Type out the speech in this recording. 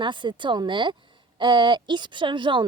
Nasycony i sprzężony.